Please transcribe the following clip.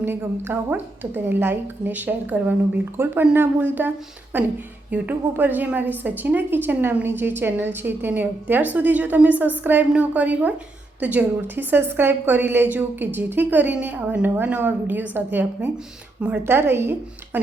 તમને ગમતા હોય તો તેને લાઇક અને શેર કરવાનું બિલકુલ પણ ના ભૂલતા. અને યુટ્યુબ ઉપર જે મારી સચિના કિચન નામની જે ચેનલ છે તેને અત્યાર સુધી જો તમે સબસ્ક્રાઈબ ન કરી હોય તો જરૂરથી સબસ્ક્રાઈબ કરી લેજો, કે જેથી કરીને આવા નવા નવા વિડીયો સાથે આપણે મળતા રહીએ. અને